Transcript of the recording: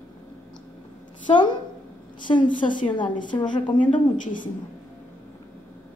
Son sensacionales, se los recomiendo muchísimo.